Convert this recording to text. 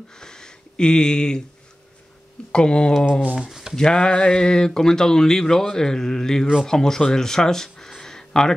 Y como ya he comentado un libro, el libro famoso del SAS, ahora